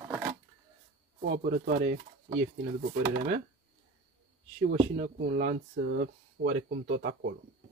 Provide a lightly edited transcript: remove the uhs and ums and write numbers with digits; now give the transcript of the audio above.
O apărătoare ieftină, după părerea mea, și o șină cu un lanț oarecum tot acolo.